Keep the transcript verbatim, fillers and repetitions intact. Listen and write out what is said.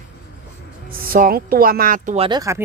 สองตัวมาตัวเด้อค่ะพี่